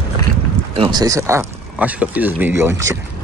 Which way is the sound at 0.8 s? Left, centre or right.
Centre.